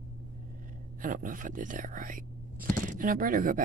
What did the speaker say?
I don't know if I did that right. And I better go back.